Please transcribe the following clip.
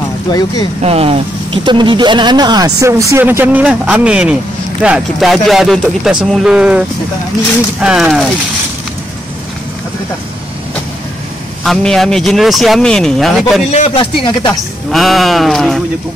Tu air okey. Ha, kita mendidik anak-anak seusia macam ni lah Amir ni. Tak, kita ajar dia untuk kita semula. Ni Ha. Satu kertas. Amir, generasi Amir ni yang akan popular plastik dengan kertas. Ha.